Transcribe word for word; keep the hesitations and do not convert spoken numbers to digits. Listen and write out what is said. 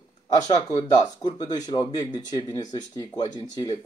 Așa că da, scurt pe doi și la obiect, de ce e bine să știi cu agențiile.